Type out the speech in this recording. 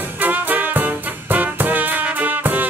(no speech)